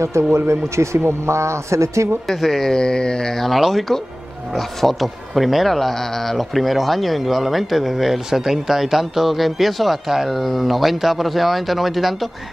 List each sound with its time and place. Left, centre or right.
0.3 s speech: right
2.2 s speech: centre
2.7 s speech: centre